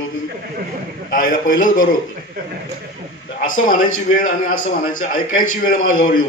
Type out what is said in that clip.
तुम्ही, आईला पहिलंच बरं होतं. असं म्हणायची वेळ आणि असं म्हणायचं ऐकायची वेळ माझ्यावर येऊ.